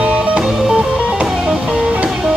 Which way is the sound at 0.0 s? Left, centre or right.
Right.